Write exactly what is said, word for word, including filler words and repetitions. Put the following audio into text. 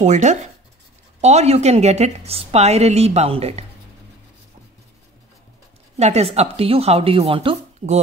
Folder, or you can get it spirally bounded. That is up to you. How do you want to go?